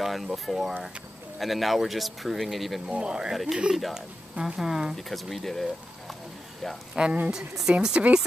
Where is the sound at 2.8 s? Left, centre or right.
Centre.